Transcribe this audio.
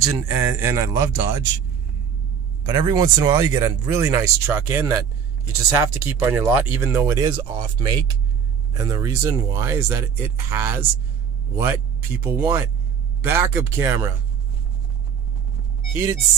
And I love Dodge, but every once in a while you get a really nice truck in that you just have to keep on your lot, even though it is off make. And the reason why is that it has what people want. Backup camera, heated.